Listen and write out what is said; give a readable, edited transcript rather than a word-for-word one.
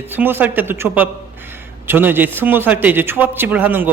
20살 때도 초밥, 저는 이제 20살 때 이제 초밥집을 하는 거.